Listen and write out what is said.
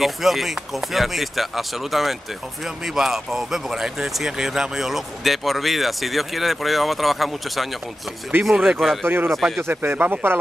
Confío en mí, confío en mí. Artista, absolutamente. Confío en mí para volver, porque la gente decía que yo estaba medio loco. De por vida, si Dios quiere, de por vida vamos a trabajar muchos años juntos. Vimos un récord, Antonio Luna, Pancho Céspedes. Vamos para